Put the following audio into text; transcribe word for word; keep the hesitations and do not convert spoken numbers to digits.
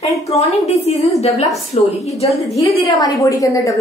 And chronic diseases develop slowly, ये जल्द धीरे धीरे हमारी बॉडी के अंदर डेवलप।